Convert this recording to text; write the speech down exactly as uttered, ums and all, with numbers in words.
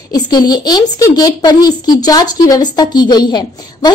इसके लिए एम्स के गेट पर ही इसकी जांच की व्यवस्था की गई है। वहीं।